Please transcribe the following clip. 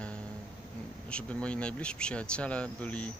Żeby moi najbliżsi przyjaciele byli.